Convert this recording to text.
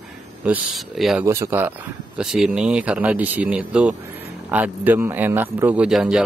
Terus ya gue suka kesini karena di sini tuh adem, enak bro. Gue jalan-jalan.